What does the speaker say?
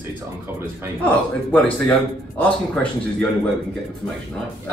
To uncover those pain points? Oh, well, it's the asking questions is the only way we can get information, right?